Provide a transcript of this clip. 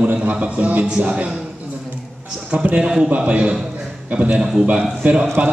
Unang nakapag-convince sa akin. Sa Kapanerang Kuba pa yun. Kapanerang Kuba. Pero para